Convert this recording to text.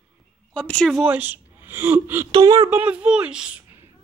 What's your voice? Don't worry about my voice.